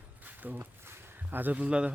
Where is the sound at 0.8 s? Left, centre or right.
Right.